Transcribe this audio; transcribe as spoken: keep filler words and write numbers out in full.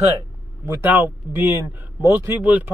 Cut without being, most people is